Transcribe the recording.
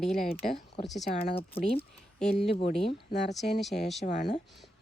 അടിയിലായിട്ട് കുറച്ച് ചാണകപ്പൊടിയും എല്ലുപൊടിയും നിറച്ചതിന് ശേഷമാണ്.